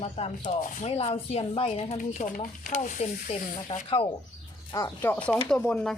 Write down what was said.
มาตามต่อหวยลาวเซียนใบ้นะท่านผู้ชมเนาะเข้าเต็มๆนะคะ เข้า เจาะสองตัวบนนะ